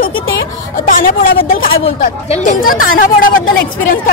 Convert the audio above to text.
की ते तान्हा पोळ्याबद्दल काय बोलतात. तुमचा तान्हा पोळ्याबद्दल एक्सपिरियन्स काय?